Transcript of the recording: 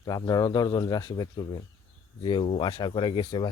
তো আপনারাও দশজনের আশীর্বাদ করবেন যে ও আশা করে গেছে।